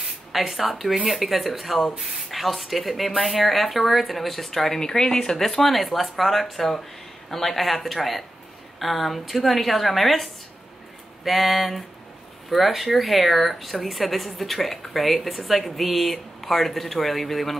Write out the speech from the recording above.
I stopped doing it because it was how stiff it made my hair afterwards, and it was just driving me crazy. So this one is less product, so I'm like, I have to try it. Two ponytails around my wrist, then brush your hair. So he said this is the trick, right? This is like the part of the tutorial you really want to